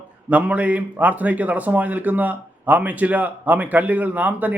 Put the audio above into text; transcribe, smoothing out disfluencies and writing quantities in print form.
നമ്മളെയും പ്രാർത്ഥനയ്ക്ക് തടസ്സമായി നിൽക്കുന്ന ആമേ ചില ആമേ കല്ലുകൾ നാം തന്നെ.